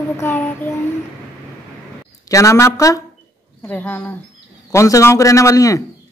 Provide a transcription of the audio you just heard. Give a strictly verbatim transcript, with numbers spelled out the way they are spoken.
बुखार आ गया है। क्या नाम है आपका? रेहाना। कौन से गांव के रहने वाली हैं?